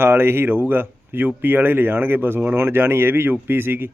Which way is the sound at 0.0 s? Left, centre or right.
Right.